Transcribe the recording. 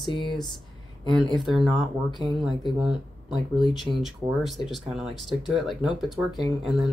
And if they're not working, like they won't like really change course. They just kind of like stick to it. Like, nope, it's working. And then